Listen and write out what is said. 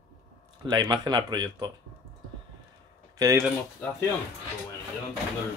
la imagen al proyector. ¿Queréis demostración? Pues bueno, yo enciendo el